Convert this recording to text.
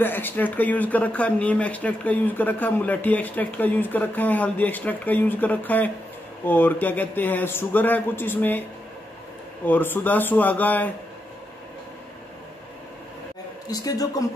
Extract का use कर रखा है, नीम एक्सट्रैक्ट का यूज कर रखा है, मुलेठी एक्सट्रैक्ट का यूज कर रखा है, हल्दी एक्सट्रैक्ट का यूज कर रखा है, और क्या कहते हैं शुगर है कुछ इसमें, और सुधा सुहागा है। इसके जो।